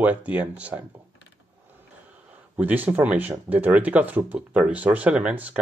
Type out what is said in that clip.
OFDM symbol. With this information, the theoretical throughput per resource elements